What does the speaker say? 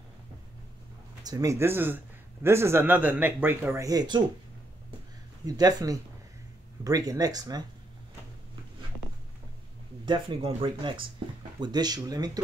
To me, this is another neck breaker right here too. You definitely breaking necks, man. Definitely gonna break necks with this shoe. Let me throw.